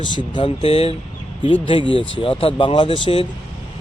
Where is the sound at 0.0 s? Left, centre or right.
Left.